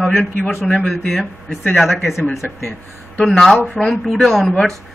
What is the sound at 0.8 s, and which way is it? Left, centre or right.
A man's voice, centre.